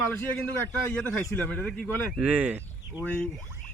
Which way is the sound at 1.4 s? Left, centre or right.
Left.